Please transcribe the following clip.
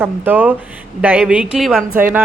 తో weekly once అయినా.